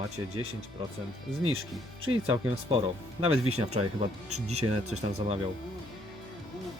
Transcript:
Macie 10% zniżki, czyli całkiem sporo. Nawet Wiśnia wczoraj chyba, czy dzisiaj nawet coś tam zamawiał.